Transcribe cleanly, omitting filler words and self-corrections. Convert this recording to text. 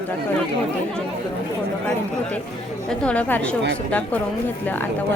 करत होते, जेणेकरून फोटो काढत होते, तर थोडंफार शूटसुद्धा करून घेतलं. आता.